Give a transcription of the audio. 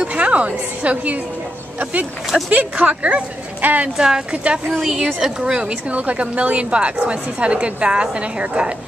Pounds. So he's a big cocker, and could definitely use a groom. He's going to look like $1,000,000 once he's had a good bath and a haircut.